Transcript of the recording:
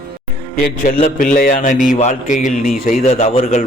என் செல்ல பிள்ளையான நீ வாழ்க்கையில் நீ செய்த தவறுகள்.